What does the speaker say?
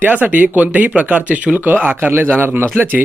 त्यासाठी कोणत्याही प्रकारचे शुल्क आकारले जाणार नसल्याचे.